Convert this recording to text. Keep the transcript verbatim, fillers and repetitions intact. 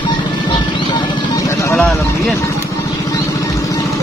Wala lang yan.